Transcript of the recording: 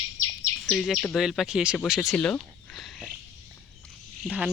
তো এই যে একটা দোয়েল পাখি এসে বসেছিল ধান।